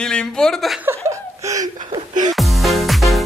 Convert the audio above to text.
Ni le importa.